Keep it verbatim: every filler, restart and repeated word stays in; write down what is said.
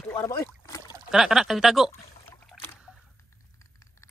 Kuar ba eh. Kana kana kami tago.